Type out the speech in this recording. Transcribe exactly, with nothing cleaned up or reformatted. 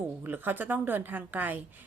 หรือเขาจะต้องเดินทางไกล